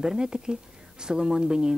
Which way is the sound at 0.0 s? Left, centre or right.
Centre.